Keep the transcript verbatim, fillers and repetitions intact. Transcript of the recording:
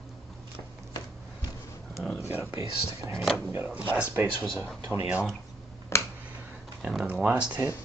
Oh, we got a base sticking here. Yep, we got a last base was a Tony Allen. And then the last hit.